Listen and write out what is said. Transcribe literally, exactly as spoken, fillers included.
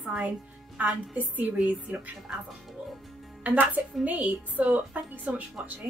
Sign and this series, you know, kind of as a whole. And that's it from me. So thank you so much for watching.